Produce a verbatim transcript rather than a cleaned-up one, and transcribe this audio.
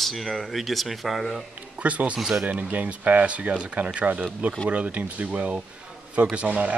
You know, it gets me fired up. Chris Wilson said in games past, you guys have kind of tried to look at what other teams do well, focus on that.